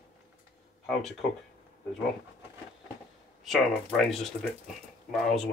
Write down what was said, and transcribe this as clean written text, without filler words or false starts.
How to cook as well. Sorry, my brain's just a bit miles away.